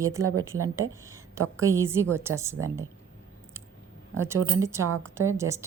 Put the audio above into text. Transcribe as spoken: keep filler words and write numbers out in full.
గీతలా పెట్టాలంటే తొక్క ఈజీగా వచ్చేస్తుందండి. చూడండి, చాకుతో జస్ట్.